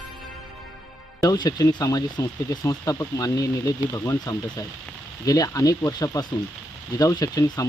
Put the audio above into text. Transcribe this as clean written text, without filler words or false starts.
जिजाऊ शैक्षणिक सामाजिक संस्थेचे संस्थापक माननीय निलेशजी भगवान सांबरे साहेब गेल्या अनेक वर्षापासून जिजाऊ शैक्षणिक सामाजिक.